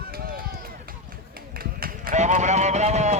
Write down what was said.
Brawo, brawo, brawo!